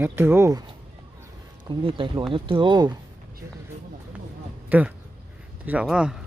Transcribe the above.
Nhớ từ cũng như tay lúa nhớ từ từ từ rõ à.